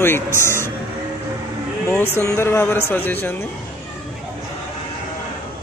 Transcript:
ବହୁତ ସୁନ୍ଦର ଭାବରେ ସଜେଇଛନ୍ତି।